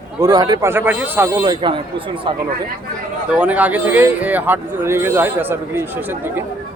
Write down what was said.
গরু হাটের পাশাপাশি ছাগলও এখানে প্রচুর ছাগল ওঠে। তো অনেক আগে থেকেই এই হাট লেগে যায় বেচা বিক্রি শেষের দিকে।